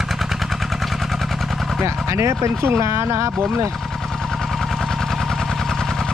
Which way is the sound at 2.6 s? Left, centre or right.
Right.